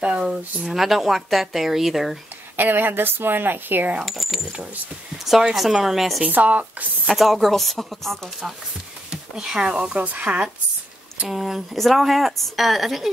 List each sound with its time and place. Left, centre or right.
0.7 s speech: centre
2.5 s a woman's voice: right
4.0 s speech: centre
5.5 s speech: centre
6.2 s speech: right
7.1 s speech: centre
9.1 s speech: centre
9.9 s speech: right
11.2 s speech: centre